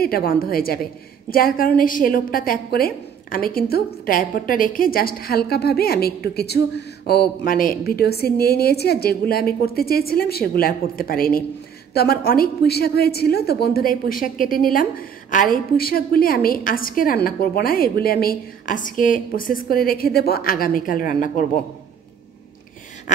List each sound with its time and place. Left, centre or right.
0.0 s a woman's voice: left
23.1 s a woman's voice: left